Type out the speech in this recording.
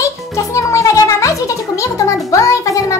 Que assim a mamãe vai gravar mais vídeo aqui comigo, tomando banho, fazendo uma